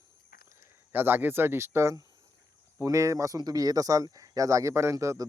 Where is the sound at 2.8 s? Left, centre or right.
Right.